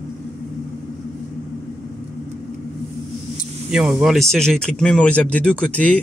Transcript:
Et on va voir les sièges électriques mémorisables des deux côtés.